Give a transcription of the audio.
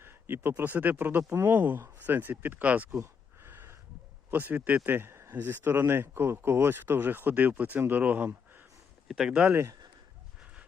І попросити про допомогу, в сенсі підказку, посвітити зі сторони когось, хто вже ходив по цим дорогам і так далі.